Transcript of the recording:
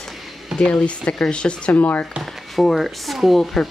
Daily stickers just to mark for school purposes.